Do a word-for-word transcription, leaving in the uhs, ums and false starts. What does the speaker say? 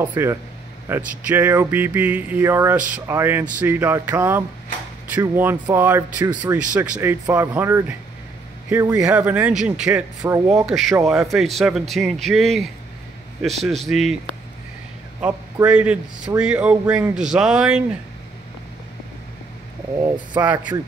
That's J O B B E R S I N C dot com, two one five, two three six, eight five hundred. Here we have an engine kit for a Waukesha F eight seventeen G. This is the upgraded three O-ring design. All factory